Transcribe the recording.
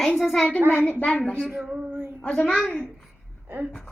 En son sen yaptın, ben mi başlayayım? O zaman.